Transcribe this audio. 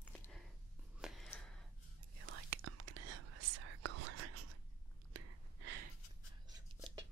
I feel like I'm gonna have a circle around.